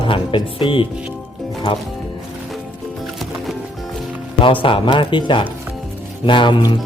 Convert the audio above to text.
หั่นเป็นซีกนะครับ เราสามารถที่จะ นำ